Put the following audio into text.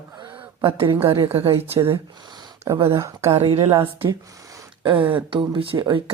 പത്തിരിയും കറിയൊക്കെ കഴിച്ചത്. അപ്പോൾ അതാ കറിയിൽ ലാസ്റ്റ് തൂമ്പിച്ച് ഒഴിക്കാൻ.